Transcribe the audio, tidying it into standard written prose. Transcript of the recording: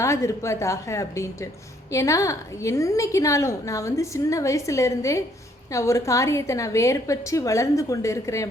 இருப்பதாக அப்படின்ட்டு. ஏன்னா என்னைக்குனாலும் நான் வந்து சின்ன வயசுலேருந்தே ஒரு காரியத்தை நான் வேறு பற்றி வளர்ந்து கொண்டு இருக்கிறேன்.